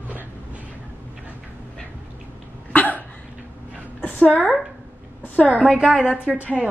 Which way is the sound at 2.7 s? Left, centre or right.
Left.